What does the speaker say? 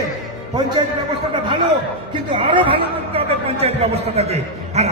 পঞ্চায়েত ব্যবস্থাটা ভালো, কিন্তু আরো ভালো করতে হবে পঞ্চায়েত ব্যবস্থাটাকে। আর